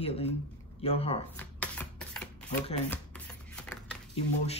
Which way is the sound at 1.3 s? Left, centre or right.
Centre.